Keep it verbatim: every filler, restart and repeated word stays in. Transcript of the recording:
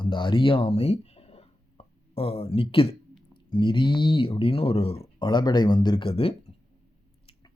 அந்த அறியாமை நிற்குது. நிரி அப்படின்னு ஒரு அளபெடை வந்திருக்குது.